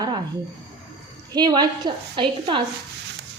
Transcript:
आहे. हे वाक्य ऐकताच.